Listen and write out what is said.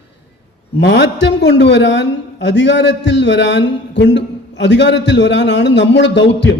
മാറ്റം കൊണ്ടുവരാൻ, അധികാരത്തിൽ വരാനാണ് നമ്മുടെ ദൗത്യം.